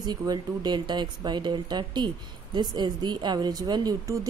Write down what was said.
Equal to delta x by delta t. This is the average value. To